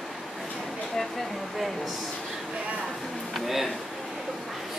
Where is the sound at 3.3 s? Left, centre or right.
Centre.